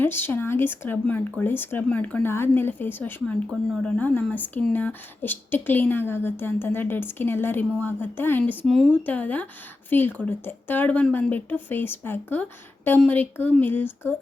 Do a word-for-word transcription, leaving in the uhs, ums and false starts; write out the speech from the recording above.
ಚೆನ್ನಾಗಿ ಸ್ಕ್ರಬ್ ಮಾಡ್ಕೊಳ್ಳಿ. ಸ್ಕ್ರಬ್ ಮಾಡ್ಕೊಂಡು ಆದಮೇಲೆ ಫೇಸ್ ವಾಶ್ ಮಾಡ್ಕೊಂಡು ನೋಡೋಣ, ನಮ್ಮ ಸ್ಕಿನ್ನ ಎಷ್ಟು ಕ್ಲೀನಾಗಿ ಆಗುತ್ತೆ ಅಂತಂದರೆ ಡೆಡ್ ಸ್ಕಿನ್ ಎಲ್ಲ ರಿಮೂವ್ ಆಗುತ್ತೆ ಆ್ಯಂಡ್ ಸ್ಮೂತಾದ ಫೀಲ್ ಕೊಡುತ್ತೆ. ತರ್ಡ್ ಒನ್ ಬಂದುಬಿಟ್ಟು face pack, turmeric, milk.